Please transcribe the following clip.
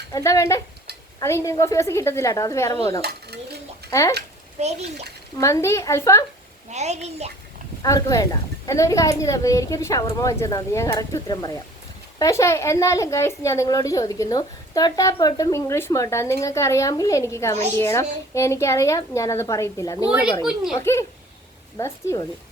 എന്താ വേണ്ടേ? അത് Indian coffee house കിട്ടത്തില്ല കേട്ടോ, അത് വേറെ പോകണം. ഏ, മന്തി അൽഫാം അവർക്ക് വേണ്ട. എന്നൊരു കാര്യം ചെയ്താൽ മതി, എനിക്കൊരു ഷവർമ വാങ്ങിച്ചു തന്നാൽ മതി, ഞാൻ കറക്റ്റ് ഉത്തരം പറയാം. പക്ഷേ എന്നാലും ഗൈസ്, ഞാൻ നിങ്ങളോട് ചോദിക്കുന്നു, തൊട്ടാ പൊട്ടും ഇംഗ്ലീഷ് മോട്ട. നിങ്ങൾക്ക് അറിയാമെങ്കിൽ എനിക്ക് കമൻറ്റ് ചെയ്യണം. എനിക്കറിയാം, ഞാനത് പറയത്തില്ല, നിങ്ങൾ പറയും. ഓക്കെ, ബെസ്റ്റ് മതി.